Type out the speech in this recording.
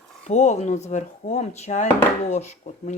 Повну зверхом чайну ложку. Мені